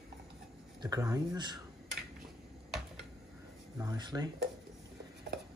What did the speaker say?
The grains nicely.